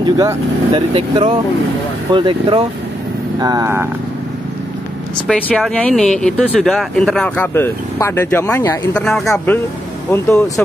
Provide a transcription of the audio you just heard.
Juga dari Tektro, full Tektro. Nah, spesialnya ini itu sudah internal kabel. Pada zamannya internal kabel untuk